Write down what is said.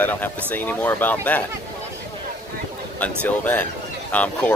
I don't have to say any more about that. Until then, I'm Corey.